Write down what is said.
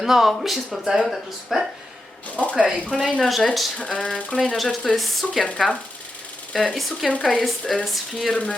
No, mi się sprawdzają, także super. Okej, kolejna rzecz to jest sukienka. I sukienka jest z firmy.